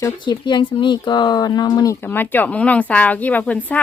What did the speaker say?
จบคลิปเพียงส่ำนี้ก่อนเนาะมื้อนี้ก็มาเจาะมึงน้องสาวกี่ว่าเพิ่นเศร้า